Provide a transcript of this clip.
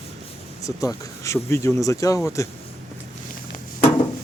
Це так, щоб відео не затягувати.